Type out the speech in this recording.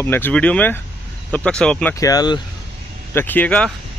अब next video में, तब तक सब अपना ख्याल रखिएगा।